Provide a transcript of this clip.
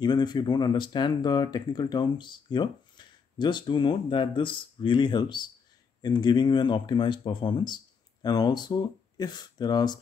Even if you don't understand the technical terms here, just do note that this really helps in giving you an optimized performance. And also, if there are